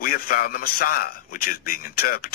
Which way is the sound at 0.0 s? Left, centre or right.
Left.